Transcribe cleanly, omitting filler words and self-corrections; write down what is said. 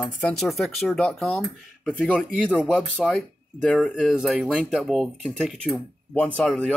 FencerFixer.com. But if you go to either website, there is a link that can take you to one side or the